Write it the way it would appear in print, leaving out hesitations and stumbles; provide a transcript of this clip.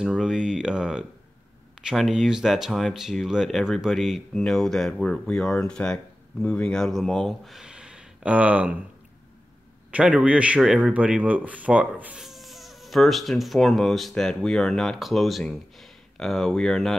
And really trying to use that time to let everybody know that we are in fact moving out of the mall. Trying to reassure everybody first and foremost that we are not closing. We are not.